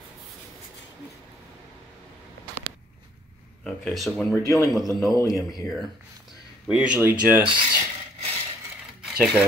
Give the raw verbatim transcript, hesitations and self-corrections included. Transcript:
Okay, so when we're dealing with linoleum here, we usually just take a